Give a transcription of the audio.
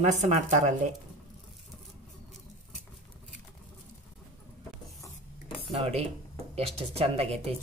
Famous ಮಾಡ್ತಾರಲ್ಲಿ. ನೋಡಿ ಎಷ್ಟು ಚಂದಾಗೈತಿ.